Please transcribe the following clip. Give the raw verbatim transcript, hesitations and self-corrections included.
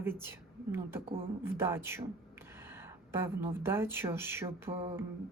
Навіть, ну, таку вдачу, певну вдачу, щоб ем,